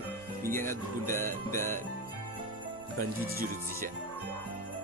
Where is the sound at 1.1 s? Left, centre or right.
Centre.